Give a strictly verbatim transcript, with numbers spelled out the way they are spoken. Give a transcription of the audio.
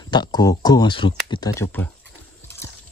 Tak gogo Mas Bro, kita coba.